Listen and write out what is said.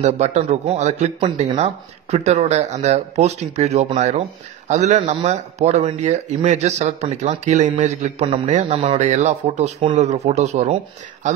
அந்த பட்டன் இருக்கும். அதை கிளிக் பண்ணிட்டீங்கன்னா ட்விட்டரோட அந்த posting page open ஆயிரும். அதில் நம்ம போட வேண்டிய இமேஜை செலக்ட் பண்ணிக்கலாம். கீழே இமேஜ் கிளிக் பண்ணோம்னே நம்மளோட எல்லா ஃபோட்டோஸ், ஃபோனில் இருக்கிற ஃபோட்டோஸ் வரும்.